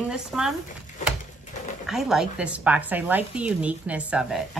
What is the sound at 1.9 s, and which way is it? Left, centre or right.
Speech, centre.